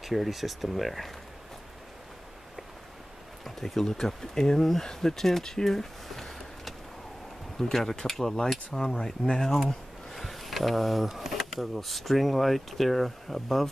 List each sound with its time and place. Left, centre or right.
0.0 s speech: centre
3.4 s speech: centre
9.7 s speech: centre